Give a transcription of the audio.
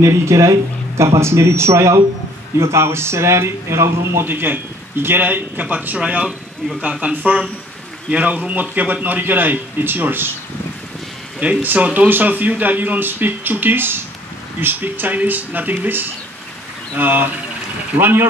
Ngeni ikenai, ka pwan ngeni try out, iwe ka wesewesen ena urumot ika ikenai ka pwan try out, iwe ka confirm, nge ena urumot ke wet non ikenai, it's yours. Okay, so those of you that you don't speak Chuukese, you speak Chinese, not English, run your